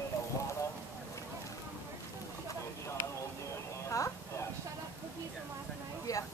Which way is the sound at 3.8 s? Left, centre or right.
Left.